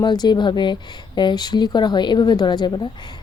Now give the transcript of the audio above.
যেভাবে সিলি করা হয় এভাবে ধরা যাবে না।